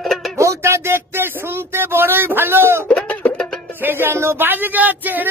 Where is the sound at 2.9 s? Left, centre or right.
Centre.